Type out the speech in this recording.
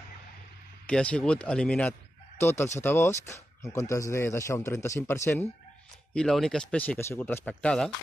Que ha sigut eliminat tot el sotabosc, en comptes de deixar un 35%, i l'única espècie que ha sigut respectada.